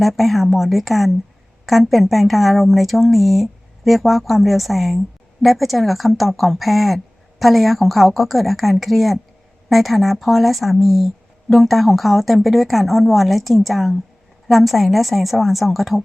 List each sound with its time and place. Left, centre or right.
0.0 s speech: centre